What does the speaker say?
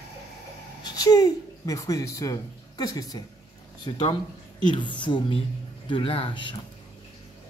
Chi, mes frères et sœurs, qu'est-ce que c'est? Cet homme, il vomit de l'argent.